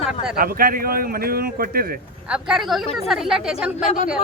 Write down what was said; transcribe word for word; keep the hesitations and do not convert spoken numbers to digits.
ಅಬಕಾರಿಗೆ ಹೋಗಿ ಮನವಿನೂ ಕೊಟ್ಟಿರ್ರಿ? ಅಬ್ಕಾರಿಗೆ ಹೋಗಿಲ್ರಿ ಸರ್, ಇಲ್ಲ ಸ್ಟೇಷನ್ ಬಂದೀವಿ.